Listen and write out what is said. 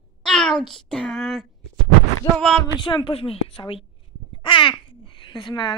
Ouch! You shouldn't push me. Sorry. Ah! Doesn't matter.